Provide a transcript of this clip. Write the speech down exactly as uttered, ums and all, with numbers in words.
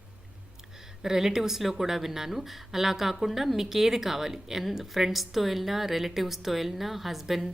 రిలేటివ్స్లో కూడా విన్నాను. అలా కాకుండా మీకు ఏది కావాలి, ఎన్ ఫ్రెండ్స్తో వెళ్ళినా, రిలేటివ్స్తో వెళ్ళినా, హస్బెండ్.